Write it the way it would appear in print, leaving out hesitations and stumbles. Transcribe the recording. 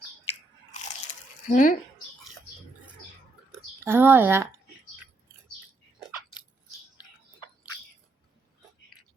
อร่อยอะ